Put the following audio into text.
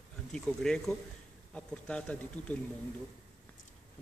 Antico greco a portata di tutto il mondo.